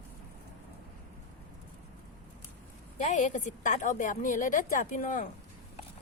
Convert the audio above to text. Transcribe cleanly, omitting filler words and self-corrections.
ยายเอ๋ก็สิตัดเอาแบบนี้เลยเด้อจ้าพี่น้อง